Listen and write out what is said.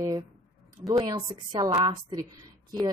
doença que se alastre, que